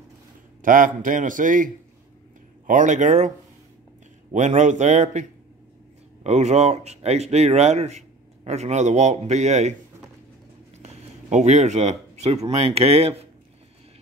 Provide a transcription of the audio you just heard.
Ty from Tennessee, Harley Girl, Windrow Therapy, Ozarks HD Riders. There's another Walton, PA. Over here's a Superman Kev.